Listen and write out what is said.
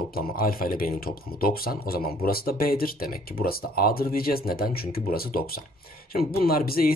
Toplamı alfa ile B'nin toplamı 90. O zaman burası da B'dir. Demek ki burası da A'dır diyeceğiz. Neden? Çünkü burası 90. Şimdi bunlar bize